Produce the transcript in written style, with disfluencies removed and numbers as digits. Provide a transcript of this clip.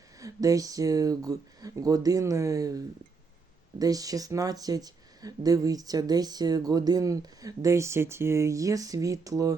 Десь годин десь 16 дивиться, десь годин 10 є світло.